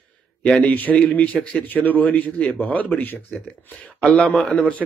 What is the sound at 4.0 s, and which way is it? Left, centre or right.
Speech, left.